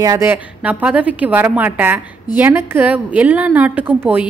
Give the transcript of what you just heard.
நான் பதவிக்கு வரமாட்டேன், எனக்கு எல்லா நாட்டுக்கும் போய்.